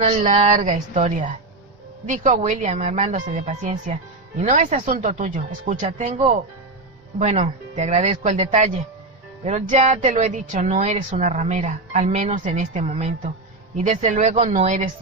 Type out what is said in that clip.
Una larga historia, dijo William, armándose de paciencia. Y no es asunto tuyo. Escucha, tengo... Bueno, te agradezco el detalle, pero ya te lo he dicho, no eres una ramera, al menos en este momento. Y desde luego no eres